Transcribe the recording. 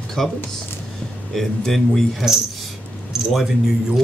Covers. And then we have Live in New York.